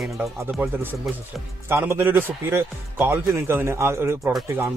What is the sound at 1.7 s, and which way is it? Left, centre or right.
A man's voice, right.